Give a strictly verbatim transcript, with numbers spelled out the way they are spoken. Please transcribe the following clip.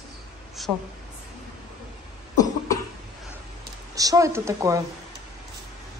Шо? Что это такое?